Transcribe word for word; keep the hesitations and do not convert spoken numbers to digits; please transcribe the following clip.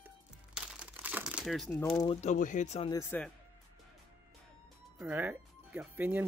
There's no double hits on this set. Alright, got Finian.